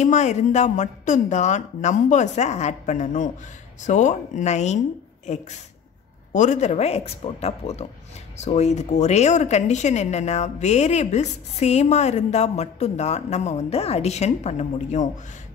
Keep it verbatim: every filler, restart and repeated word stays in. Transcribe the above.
சேமாக இருந்தால் மட்டும்தான் நம்பர்ஸை ஆட் பண்ணணும். So nine X ஒரு தடவை எக்ஸ் போட்டால் போதும். ஸோ இதுக்கு ஒரே ஒரு கண்டிஷன் என்னென்னா, வேரியபிள்ஸ் சேமாக இருந்தால் மட்டும்தான் நம்ம வந்து அடிஷன் பண்ண முடியும்.